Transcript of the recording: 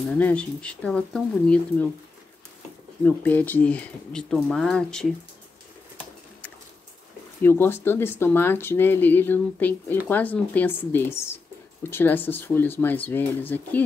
Né, gente? Tava tão bonito meu pé de tomate. E eu gosto tanto desse tomate, né? Ele quase não tem acidez. Vou tirar essas folhas mais velhas aqui.